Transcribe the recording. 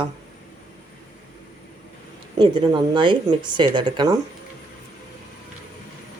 ഇനി ഇതിനെ നന്നായി മിക്സ് ചെയ്തെടുക്കണം.